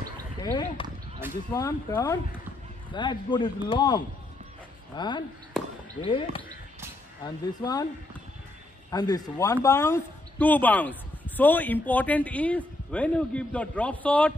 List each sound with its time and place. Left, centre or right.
0.4 s a sound: centre
1.5 s speech: centre
8.9 s speech: centre